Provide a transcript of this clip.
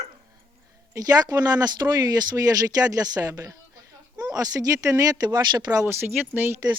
Як вона настроює своє життя для себе. Ну, а сидіти нити, ваше право сидіти, нийти.